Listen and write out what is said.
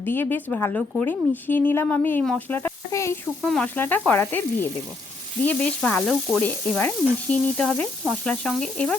দিয়ে বেশ ভালো করে মিশিয়ে নিলাম আমি এই মশলাটা। এই শুকনো মশলাটা কড়াতে দিয়ে দেব। দিয়ে বেশ ভালো করে এবার মিশিয়ে নিতে হবে মশলার সঙ্গে। এবার।